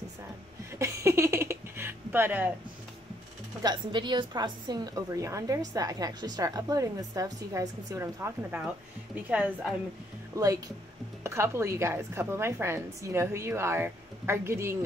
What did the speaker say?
So sad. But I've got some videos processing over yonder so that I can actually start uploading this stuff so you guys can see what I'm talking about, because I'm like, a couple of you guys, a couple of my friends, you know who you are, are getting